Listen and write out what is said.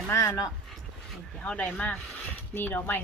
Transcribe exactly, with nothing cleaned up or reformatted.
มาเนาะนี่ที่เฮาได้มา นี่ดอกไม้